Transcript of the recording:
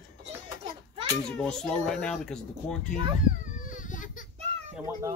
Things are going slow right now because of the quarantine and whatnot.